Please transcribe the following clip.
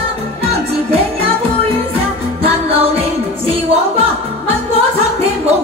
浪迹天涯不云霞，叹楼林起我挂，问过苍天。